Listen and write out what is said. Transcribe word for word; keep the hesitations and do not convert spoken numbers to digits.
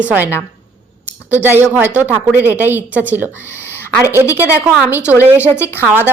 হয় না। তো যাই হোক, হয়তো ঠাকুরের এটাই ইচ্ছা ছিল। আর এদিকে দেখো আমি চলে এসেছি খাওয়া দাওয়া।